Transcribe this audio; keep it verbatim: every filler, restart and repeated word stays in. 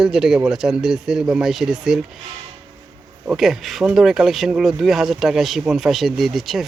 যেটাকে বলে চান্দেরি সিল্ক বা মাইসেরি সিল্ক। ওকে, সুন্দর এই কালেকশনগুলো দুই হাজার টাকায় শিপন ফ্যাশন দিয়ে দিচ্ছে।